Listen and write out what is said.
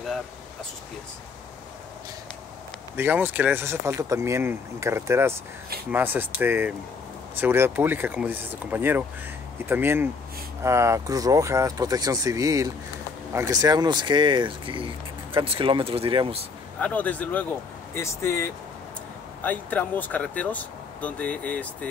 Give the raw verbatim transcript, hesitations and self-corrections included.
Llegar a sus pies. Digamos que les hace falta también en carreteras más este, seguridad pública, como dice su compañero, y también a Cruz Rojas, Protección Civil, aunque sea unos que, ¿cuántos kilómetros diríamos? Ah, no, desde luego. Este, hay tramos carreteros donde este,